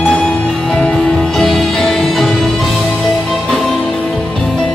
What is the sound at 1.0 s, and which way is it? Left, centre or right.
Music, centre.